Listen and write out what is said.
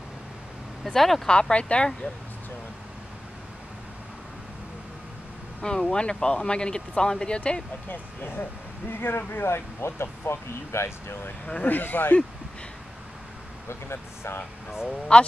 Is that a cop right there? Yep, he's chilling. Oh, wonderful. Am I going to get this all on videotape? I can't see it. He's gonna be like, what the fuck are you guys doing? We're just like looking at the sign. Oh. I'll